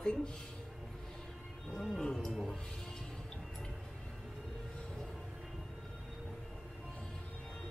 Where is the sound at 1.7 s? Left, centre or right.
Centre.